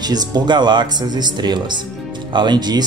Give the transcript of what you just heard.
Por galáxias e estrelas. Além disso,